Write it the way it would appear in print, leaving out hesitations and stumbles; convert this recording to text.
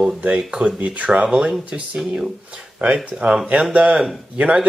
They could be traveling to see you, right? And United